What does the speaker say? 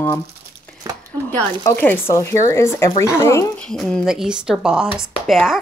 I'm done. Okay, so here is everything in the Easter box back.